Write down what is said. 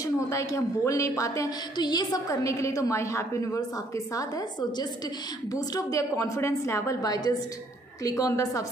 होता है कि हम बोल नहीं पाते हैं, तो ये सब करने के लिए तो my happy universe आपके साथ है। So just boost up their confidence level by just click on the.